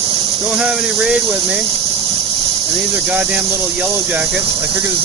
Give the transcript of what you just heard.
Don't have any Raid with me. And these are goddamn little yellow jackets. I figure there's